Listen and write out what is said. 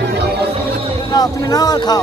না, তুমি নাও আর খাও।